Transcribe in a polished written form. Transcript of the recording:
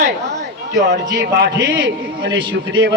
તો અરજી પાઠી અને સુખદેવ.